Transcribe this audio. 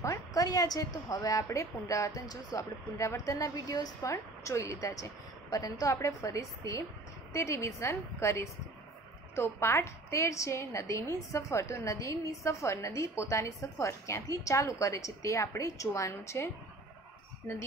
પણ કર્યા છે. તો હવે આપણે પુનરાવર્તન જોઈશું. આપણે પુનરાવર્તનના વિડીયોઝ પણ જોઈ લીધા છે, પરંતુ આપણે ફરીથી તે રિવિઝન કરીશું. તો પાઠ 13 છે નદીની સફર. તો નદીની સફર, નદી પોતાની સફર ક્યાંથી ચાલુ કરે છે તે આપણે જોવાનું છે. નદી.